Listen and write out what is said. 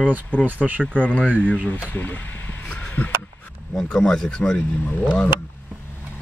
Вас просто шикарно вижу отсюда. Вон КамАЗик, смотри, Дима, вон он.